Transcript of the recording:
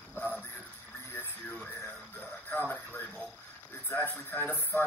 The reissue and comedy label. It's actually kind of funny.